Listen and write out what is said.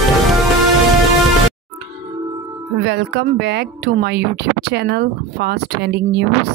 Welcome back to my YouTube channel Fast Trending News.